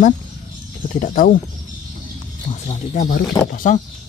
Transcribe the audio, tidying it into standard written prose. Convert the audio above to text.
Kita tidak tahu. Nah, selanjutnya baru kita pasang.